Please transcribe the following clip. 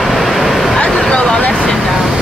I just roll all that shit down.